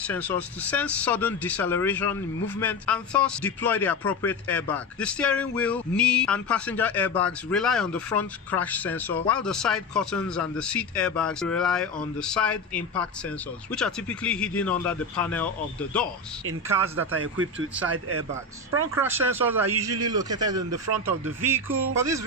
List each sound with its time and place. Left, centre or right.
0.1 s speech: centre
16.6 s a man's voice: centre
17.1 s speech: right
18.9 s a man's voice: centre
21.9 s a man's voice: centre